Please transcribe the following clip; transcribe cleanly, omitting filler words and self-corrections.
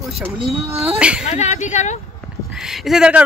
इसे इधर कर।